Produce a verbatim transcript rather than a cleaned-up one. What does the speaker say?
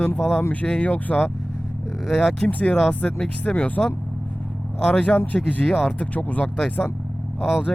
Falan bir şeyin yoksa veya kimseyi rahatsız etmek istemiyorsan arayacaksın çekiciyi, artık çok uzaktaysan alacak.